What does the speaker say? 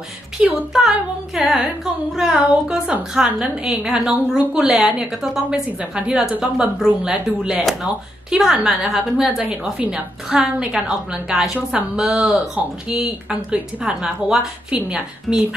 ผิวใต้วงแขนของเราก็สำคัญนั่นเองนะคะ น้องรุกุแลเนี่ยก็จะต้องเป็นสิ่งสำคัญที่เราจะต้องบำรุงและดูแลเนาะที่ผ่านมานะคะเพื่อนๆจะเห็นว่าฟินเนี่ยคลั่งในการออกกำลังกายช่วงซัมเมอร์ของที่อังกฤษที่ผ่านมา เพราะว่าฟินเนี่ยมี